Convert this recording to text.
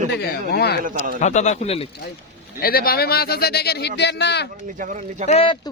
হাতাটা খুলে লি। এই যে বামে মাছ আছে দেখেন, হিট দেন না। নিচা করুন, নিচা করুন।